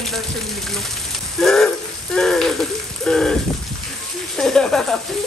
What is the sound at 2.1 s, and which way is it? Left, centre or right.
Speech, centre.